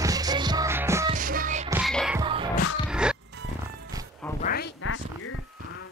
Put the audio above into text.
Alright, that's weird.